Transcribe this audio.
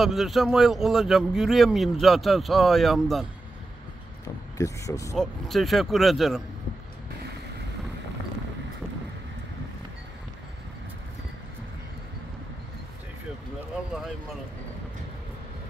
Olabilirsem olacağım. Yürüyemeyeyim zaten sağ ayağımdan. Tamam, geçmiş olsun. Teşekkür ederim. Teşekkürler. Allah'a emanet olun.